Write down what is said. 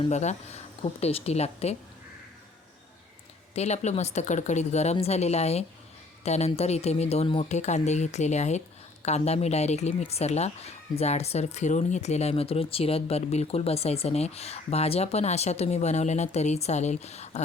बघा, खूप टेस्टी लागते. तेल आपलं मस्त कडकडीत गरम झालेलं आहे. त्यानंतर इथे मी दोन मोठे कांदे घेतलेले आहेत. कांदा मी डायरेक्टली मिक्सरला जाडसर फिरवून घेतलेला आहे मैत्रिणी, चिरत बिलकुल बसायचं नाही. भाज्या पण अशा तुम्ही बनवल्या ना तरी चालेल.